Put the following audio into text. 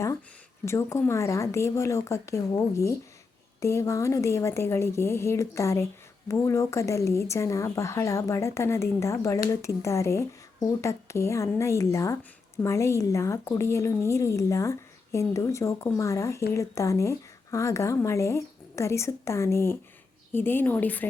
ಜೋಕುಮಾರ ದೇವಲೋಕಕ್ಕೆ ಹೋಗಿ ದೇವಾನುದೇವತೆಗಳಿಗೆ ಹೇಳುತ್ತಾರೆ, ಭೂಲೋಕದಲ್ಲಿ ಜನ ಬಹಳ ಬಡತನದಿಂದ ಬಳಲುತ್ತಿದ್ದಾರೆ, ಊಟಕ್ಕೆ ಅನ್ನ ಇಲ್ಲ, ಮಳೆ ಇಲ್ಲ, ಕುಡಿಯಲು ನೀರು ಇಲ್ಲ ಎಂದು ಜೋಕುಮಾರ ಹೇಳುತ್ತಾನೆ. ಆಗ ಮಳೆ ತರಿಸುತ್ತಾನೆ. ಇದೇ ನೋಡಿ ಫ್ರೆಂಡ್ಸ್.